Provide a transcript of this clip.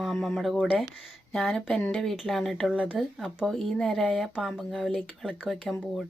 അമ്മമ്മയുടെ കൂടെ. ഞാനിപ്പോൾ എന്റെ വീട്ടിലാണ് കേട്ടുള്ളത്. അപ്പോൾ ഈ നേരമായ പാമ്പങ്കാവിലേക്ക് വിളക്ക് വയ്ക്കാൻ പോകും.